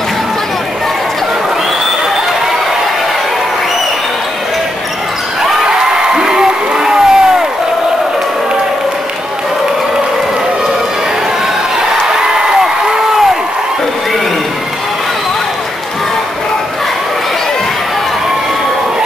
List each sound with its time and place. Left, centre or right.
5.8 s crowd: centre